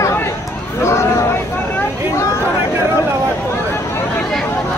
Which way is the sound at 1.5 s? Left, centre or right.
Left.